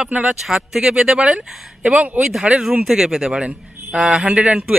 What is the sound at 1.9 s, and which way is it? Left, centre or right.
Speech, right.